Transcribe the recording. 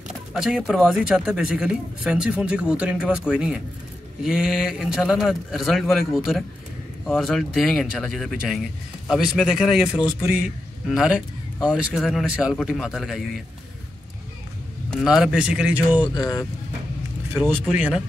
अच्छा, ये परवाज़ी छत है बेसिकली, फैंसी फूंसी कबूतर इनके पास कोई नहीं है। ये इंशाल्लाह ना रिज़ल्ट वाले कबूतर हैं और रिज़ल्ट देंगे इंशाल्लाह जिधर भी जाएंगे। अब इसमें देखें ना, ये फिरोज़पुरी नर है और इसके साथ इन्होंने सियालकोटी मादा लगाई हुई है। नर बेसिकली जो फिरोज़पुरी है ना।